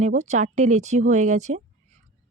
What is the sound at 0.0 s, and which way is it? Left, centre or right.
A woman's voice, right.